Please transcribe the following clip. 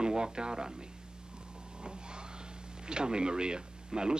Walked out on me. Tell me, Maria, am I losing